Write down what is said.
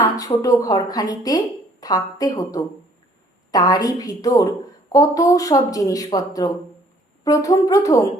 ছোট ঘরখানিতে থাকতে হতো। তারই ভিতর কত সব জিনিসপত্র। প্রথম প্রথম।